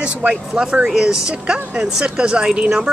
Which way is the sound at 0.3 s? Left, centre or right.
Centre.